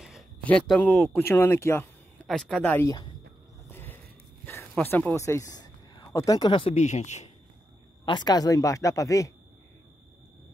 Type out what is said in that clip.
Gente, estamos continuando aqui, ó, a escadaria. Mostrando pra vocês. Olha o tanto que eu já subi, gente. As casas lá embaixo, dá pra ver?